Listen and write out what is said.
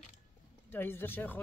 دایی زرش.